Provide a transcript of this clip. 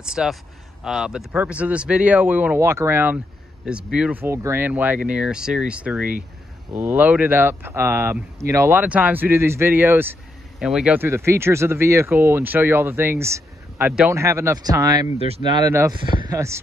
Stuff. But the purpose of this video, we want to walk around this beautiful Grand Wagoneer Series 3 loaded up. You know, a lot of times we do these videos and we go through the features of the vehicle and show you all the things. I don't have enough time. There's not enough.